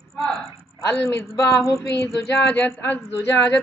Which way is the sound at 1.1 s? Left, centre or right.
Left.